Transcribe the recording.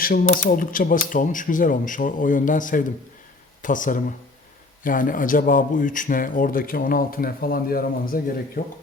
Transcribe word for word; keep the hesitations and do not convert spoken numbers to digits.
Ulaşılması oldukça basit olmuş, güzel olmuş. O, o yönden sevdim tasarımı. Yani acaba bu üç ne, oradaki on altı ne falan diye aramanıza gerek yok.